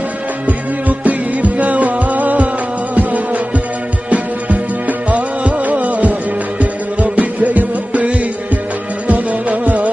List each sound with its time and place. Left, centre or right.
0.5 s music: right